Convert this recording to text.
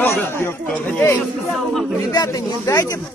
Эй, ребята, не дайте.